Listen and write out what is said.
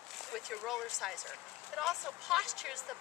with your RollerSizeR. It also postures the